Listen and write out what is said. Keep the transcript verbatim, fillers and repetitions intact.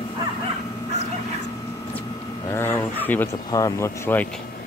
Well, we'll see what the pond looks like.